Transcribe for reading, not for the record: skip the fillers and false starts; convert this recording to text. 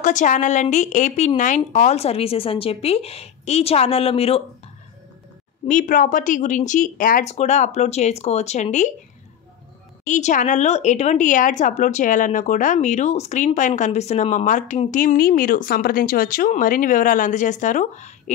ఒక ఛానల్ అండి, AP9 all services అని చెప్పి. ఈ ఛానల్లో మీరు మీ ప్రాపర్టీ గురించి యాడ్స్ కూడా అప్లోడ్ చేసుకోవచ్చండి. ఈ ఛానల్లో ఎటువంటి యాడ్స్ అప్లోడ్ చేయాలన్నా కూడా మీరు స్క్రీన్ పైన కనిపిస్తున్న మా మార్కెటింగ్ టీమ్ని మీరు సంప్రదించవచ్చు. మరిన్ని వివరాలు అందజేస్తారు.